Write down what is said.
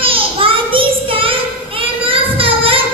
What is the name of our